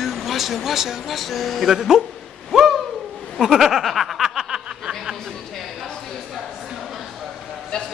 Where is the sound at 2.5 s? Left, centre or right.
Centre.